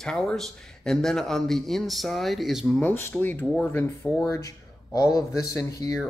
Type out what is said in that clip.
Towers. And then on the inside is mostly Dwarven Forge. All of this in here,